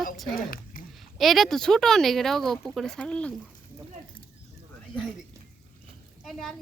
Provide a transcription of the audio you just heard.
আচ্ছা, এটা তো ছোট অনেক, এটাও পুকুরে ছাড়া লাগবো।